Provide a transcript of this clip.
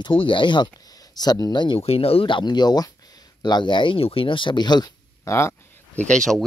Thúi rễ hơn, sình nó nhiều khi nó ứ động vô á là rễ nhiều khi nó sẽ bị hư. Đó, thì cây sầu.